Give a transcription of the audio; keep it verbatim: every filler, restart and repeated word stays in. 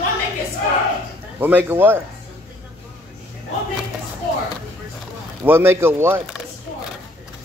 What make it spark? What make it what? What make it spark? What make a what? The spark.